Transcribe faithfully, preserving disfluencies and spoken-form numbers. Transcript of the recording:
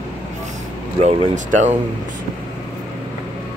Rolling Stones.